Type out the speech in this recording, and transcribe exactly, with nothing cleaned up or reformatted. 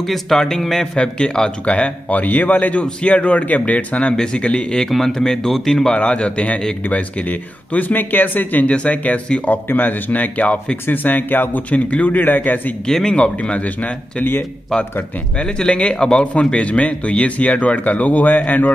कि स्टार्टिंग में फेब के आ चुका है और ये वाले जो सी एंड्रॉइड के अपडेट्स हैं ना, बेसिकली एक मंथ में दो तीन बार आ जाते हैं एक डिवाइस के लिए। तो इसमें कैसे चेंजेस है, कैसी ऑप्टिमाइजेशन है, क्या फिक्सेस हैं, क्या कुछ इंक्लूडेड है, कैसी गेमिंग ऑप्टिमाइजेशन है, चलिए बात करते हैं। पहले चलेंगे about phone page में। तो ये सी एंड्रॉइड का लोगो है, एंड्रॉइड।